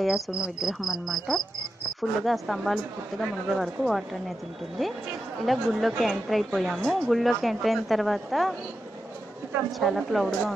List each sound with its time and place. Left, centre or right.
0.0 s a woman's voice: centre
5.4 s a woman's voice: centre
9.8 s a woman's voice: centre